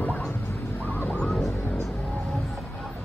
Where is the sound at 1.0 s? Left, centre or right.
Centre.